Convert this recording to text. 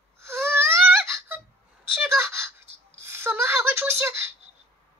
啊，这个怎么还会出现？